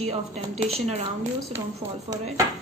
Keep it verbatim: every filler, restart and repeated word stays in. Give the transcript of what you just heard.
Of temptation around you, so don't fall for it.